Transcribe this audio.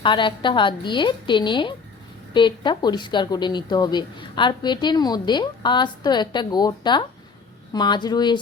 আর একটা হাত দিয়ে টেনে পেটটা পরিষ্কার করে নিতে হবে। আর পেটের মধ্যে আস্ত একটা গোটা মাছ রয়েছে।